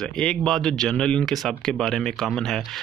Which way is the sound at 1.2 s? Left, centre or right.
Centre.